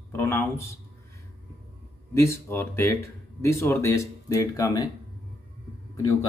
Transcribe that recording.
Pronounce this और that, this और that का मैं प्रयोग।